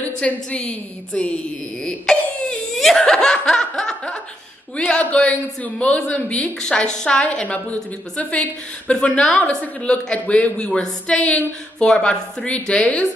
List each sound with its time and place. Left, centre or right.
0.2 s speech: left
2.1 s speech: centre; by 8.9 s left
8.9 s speech: centre